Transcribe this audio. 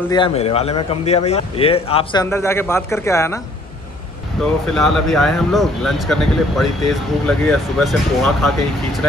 दिया, मेरे वाले में कम दिया भैया। ये आपसे अंदर जाके बात करके आया ना। तो फिलहाल अभी आए हम लोग लंच करने के लिए, बड़ी तेज़ भूख लगी है, सुबह से पोहा खा के ही खींच रहे।